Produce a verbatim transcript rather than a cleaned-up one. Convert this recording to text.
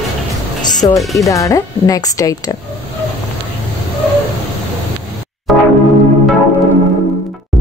So ഇതാണ് next item.